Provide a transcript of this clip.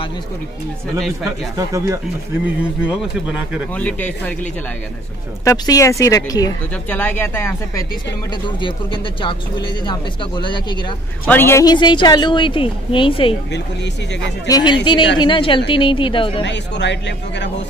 बाद में इसको मतलब इसका कभी असली में यूज नहीं हुआ, बस ये बना के रखी। Only test fire के लिए चलाया गया था। तब से ये ऐसी रखी है। तो जब चलाया गया था यहाँ से 35 किलोमीटर दूर जयपुर के अंदर चाकसू विलेज है, जहाँ पे इसका गोला जाके गिरा। और यहीं से ही चालू हुई थी, यहीं से ही। बिल्कुल इसी जगह से। ये हिलती नहीं थी ना, चलती नहीं थी इधर उधर। नहीं, इसको राइट लेफ्ट वगैरह हो।